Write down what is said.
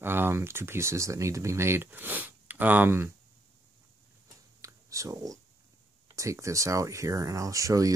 Two pieces that need to be made. So we'll take this out here and I'll show you.